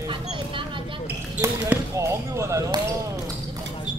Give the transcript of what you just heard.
你係講嘅喎，大佬。